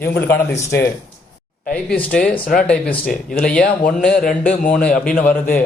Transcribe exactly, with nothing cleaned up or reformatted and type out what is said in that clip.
இவங்களுக்கான list. Typist, steno typist, இதில் ஏன் ஒன்று, ரெண்டு, மூணு அப்படின்னு வருது?